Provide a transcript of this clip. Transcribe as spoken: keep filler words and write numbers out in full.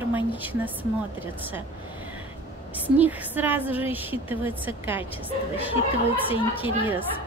Гармонично смотрятся. С них сразу же считывается качество, считывается интерес.